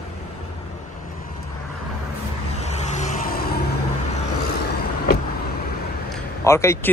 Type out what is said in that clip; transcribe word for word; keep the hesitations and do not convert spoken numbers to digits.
Orqa ikki.